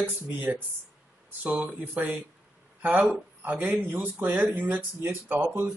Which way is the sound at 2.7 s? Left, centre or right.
Right.